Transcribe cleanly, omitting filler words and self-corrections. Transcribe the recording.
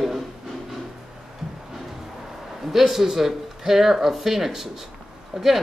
And this is a pair of phoenixes. Again,